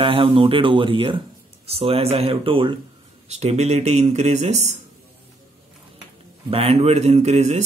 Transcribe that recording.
I have noted over here. So as I have told, stability increases, bandwidth increases.